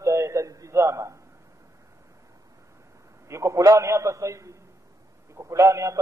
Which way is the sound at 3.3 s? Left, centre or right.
Right.